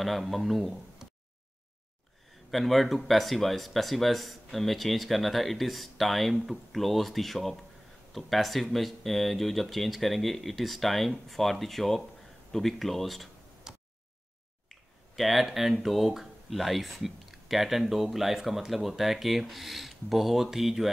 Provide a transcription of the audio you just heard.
ममनू हो। Convert to passive voice, passive voice में change करना था, it is time to close the shop, तो पैसिव में जो जब चेंज करेंगे, it is time for the shop to be closed. Cat and dog life, cat and dog life का मतलब होता है कि बहुत ही जो है।